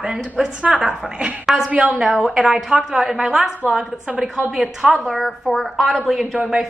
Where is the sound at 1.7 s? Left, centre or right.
Right.